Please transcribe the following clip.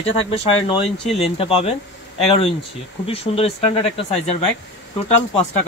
এটা থাকবে 9.5 ইঞ্চি, লেন্থে পাবেন 11 ইঞ্চি। খুবই সুন্দর স্ট্যান্ডার্ড একটা সাইজের ব্যাগ। টোটাল 5টা।